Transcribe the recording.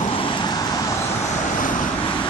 (no speech)